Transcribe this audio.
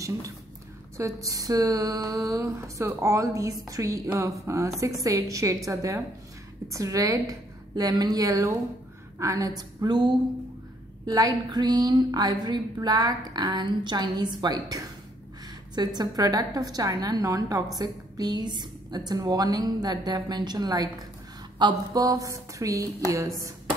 So it's so all these 6 8 shades are there. It's red, lemon yellow, and it's blue, light green, ivory black, and Chinese white. So it's a product of China, non-toxic. Please, it's a warning that they have mentioned like above 3 years.